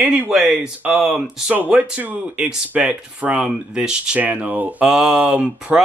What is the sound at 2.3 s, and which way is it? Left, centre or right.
Speech, centre.